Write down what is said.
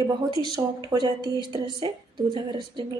बहुत ही सॉफ्ट हो जाती है इस तरह से दूध अगर स्प्रिंकल।